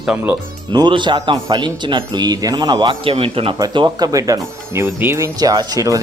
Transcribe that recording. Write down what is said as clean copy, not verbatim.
జీవితంలో 100% ఫలించినట్లు ఈ దినమున వాక్యం వింటున్న ప్రతి ఒక్క బిడ్డను నీవు దీవించి ఆశీర్వదించి.